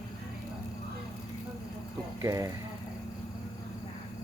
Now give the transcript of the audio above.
ตุ๊กแก